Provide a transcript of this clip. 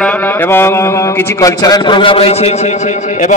ଏବଂ କିଛି cultural programme ରହିଛି ଏବଂ।